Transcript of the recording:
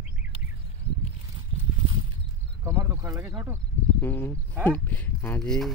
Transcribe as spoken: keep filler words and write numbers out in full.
कमर दुखने लगे छोटू। हाँ जी।